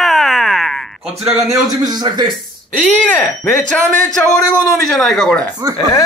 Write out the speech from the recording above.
こちらがネオジム磁石です。いいね、めちゃめちゃ俺好みじゃないかこれ。